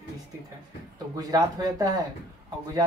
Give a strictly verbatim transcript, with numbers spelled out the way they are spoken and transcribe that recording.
स्थित है? तो गुजरात हो जाता है। और गुजरात।